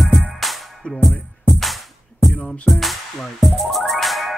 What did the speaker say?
Put on it. You know what I'm saying? Like.